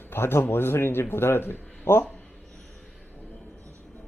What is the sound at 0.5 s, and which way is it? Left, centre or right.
Speech, left.